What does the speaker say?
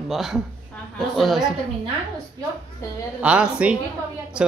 Va. Ajá. O sea, se hubiera terminado, es peor. Ah, sí. Se